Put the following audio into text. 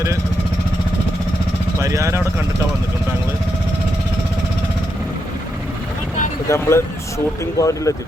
ഒരു പരിഹാരം അവിടെ കണ്ടിട്ടാണ് വന്നിട്ടുണ്ട് ഞങ്ങൾ. നമ്മൾ ഷൂട്ടിംഗ് പോയിന്റിലെത്തി.